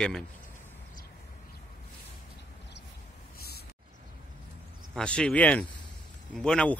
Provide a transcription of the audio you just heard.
Quemen. Así, bien. Un buen agujero.